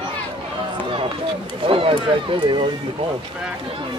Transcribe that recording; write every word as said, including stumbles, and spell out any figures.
No. Otherwise, right there, they'd already be home.